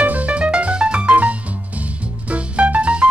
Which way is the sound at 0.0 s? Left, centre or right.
Right.